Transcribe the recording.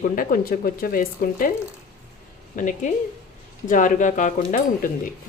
కొంచెం కొంచెం వేసుకుంటే మనకి జారుగా కాకుండా ఉంటుంది.